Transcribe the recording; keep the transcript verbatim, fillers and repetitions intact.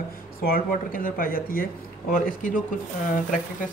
Salt water के अंदर पाई जाती है। और इसकी जो कुछ करेक्टरिस्टिक्स।